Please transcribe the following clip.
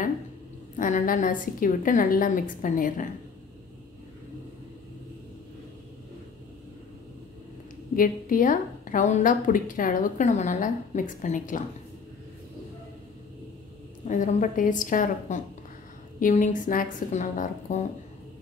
அதை நல்லா நசுக்கி விட்டு நல்லா மிக்ஸ் பண்ணிடுறேன். கெட்டியாக ரவுண்டாக பிடிக்கிற அளவுக்கு நம்ம நல்லா மிக்ஸ் பண்ணிக்கலாம். இது ரொம்ப டேஸ்ட்டாக இருக்கும். ஈவினிங் ஸ்நாக்ஸுக்கு நல்லாயிருக்கும்.